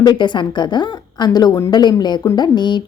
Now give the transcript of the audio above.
పెట్టేశాను కదా, అందులో ఉండలేం లేకుండా నీట్.